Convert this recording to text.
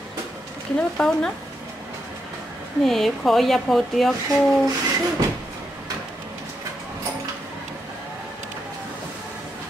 က့ၤလၢပပၢ်အိၣ်နၤ န့ၣ် ခီယၤဖီတ့အီၣ်ခိၣ်.